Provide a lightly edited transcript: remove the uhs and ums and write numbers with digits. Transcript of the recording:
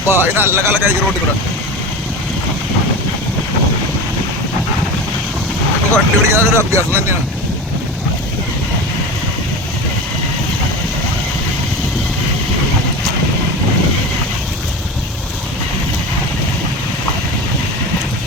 Bye നല്ല കലക്കായിരിക്കും റോട്ടിൽ കൂടെ. ഇപ്പൊ വണ്ടി പിടിക്കുന്ന ഒരു അഭ്യാസം തന്നെയാണ്.